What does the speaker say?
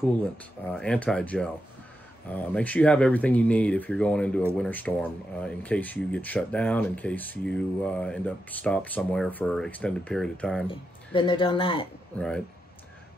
Coolant, anti-gel. Make sure you have everything you need if you're going into a winter storm, in case you get shut down, in case you end up stopped somewhere for an extended period of time. Been there, done that. Right.